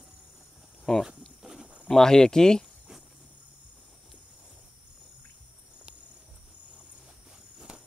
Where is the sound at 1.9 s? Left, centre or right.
Centre.